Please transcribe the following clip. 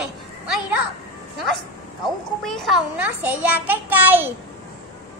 May đó, nó, cậu có biết không, nó sẽ ra cái cây.